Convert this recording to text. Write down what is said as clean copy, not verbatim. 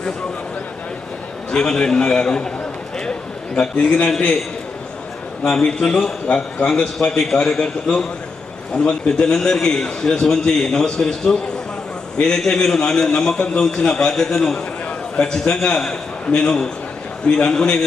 జీవన్ రెడ్డి గారు, డాక్టర్ ఎదిగినంటే నా మిత్రులు, కాంగ్రెస్ పార్టీ కార్యకర్తలు, అనుబంధ పెద్దలందరికీ శిరస్సు వంచి నమస్కరిస్తూ, ఏదైతే మీరు నా మీద నమ్మకంతో ఉంచిన బాధ్యతను ఖచ్చితంగా నేను మీరు అనుకునే.